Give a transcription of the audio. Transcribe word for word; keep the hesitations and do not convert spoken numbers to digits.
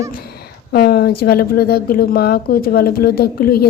జలుబులు దగ్గులు, మాకు జలుబులు దగ్గులు.